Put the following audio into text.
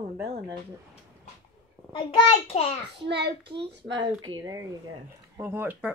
And Bella knows it. A good cat. Smokey. Smokey, there you go. Well, what's